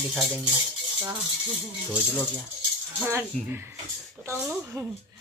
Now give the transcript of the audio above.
दिखा देंगे। सोच लो क्या। बताओ।